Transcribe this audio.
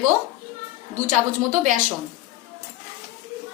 2 চামচ মতো বেসন।